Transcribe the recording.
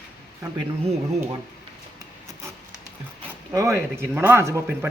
มันเป็นหูเป็นหูก่อน โอ้ย ได้กินบ่เนาะ สิบ่เป็นปลา